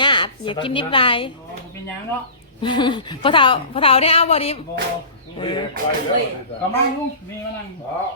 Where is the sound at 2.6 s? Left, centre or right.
Centre.